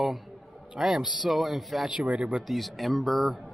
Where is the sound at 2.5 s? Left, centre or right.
Centre.